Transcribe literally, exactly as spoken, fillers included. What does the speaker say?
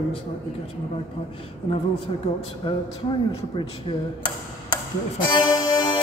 Like we get on the bagpipe. And I've also got a tiny little bridge here that if I